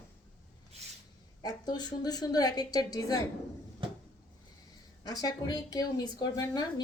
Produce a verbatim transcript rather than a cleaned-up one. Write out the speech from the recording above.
এত সুন্দর সুন্দর এক একটা ডিজাইন, আশা করি কেউ মিস করবেন না।